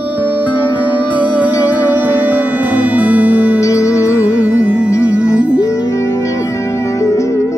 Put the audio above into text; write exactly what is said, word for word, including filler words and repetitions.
(no speech)